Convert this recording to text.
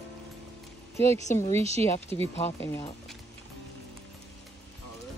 I feel like some reishi have to be popping out.